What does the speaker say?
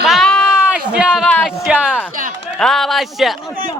Bascia, bascia! Ah, bascia!